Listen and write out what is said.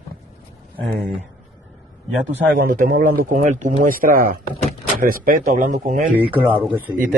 Ya tú sabes, cuando estemos hablando con él, tú muestras respeto hablando con él. Sí, claro que sí.